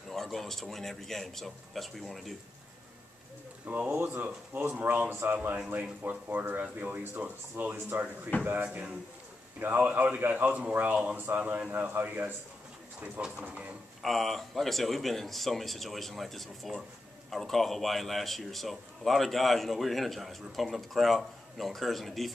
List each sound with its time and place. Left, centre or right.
0.1 s a man's voice: centre
3.6 s speech: right
4.9 s speech: right
8.3 s speech: left
8.6 s speech: right
14.0 s a man's voice: centre